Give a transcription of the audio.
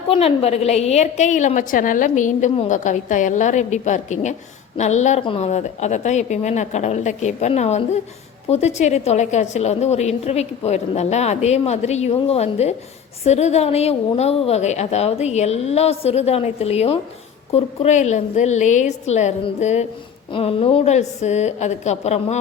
வணக்கம் நண்பர்களே, இயற்கை இளம சேனலில் மீண்டும் உங்கள் கவிதா. எல்லோரும் எப்படி பார்க்கீங்க? நல்லா இருக்கணும். அதாவது அதை தான் எப்பயுமே நான் கடவுள்கிட்ட கேட்பேன். நான் வந்து புதுச்சேரி தொலைக்காட்சியில் வந்து ஒரு இன்டர்வியூக்கு போயிருந்தேன்ல, அதே மாதிரி இவங்க வந்து சிறுதானிய உணவு வகை, அதாவது எல்லா சிறுதானியத்துலேயும் குர்குரேலேருந்து, லேஸ்லேருந்து, நூடுல்ஸு, அதுக்கப்புறமா.